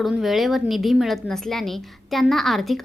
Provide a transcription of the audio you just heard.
वेळेवर निधी मिळत नसल्याने त्यांना आर्थिक.